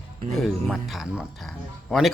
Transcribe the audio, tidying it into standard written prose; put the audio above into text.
เออ มาตรฐาน มาตรฐาน วันนี้